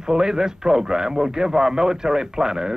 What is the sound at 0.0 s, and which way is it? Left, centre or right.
A man's voice, right.